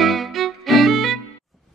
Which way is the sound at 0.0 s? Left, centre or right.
Centre.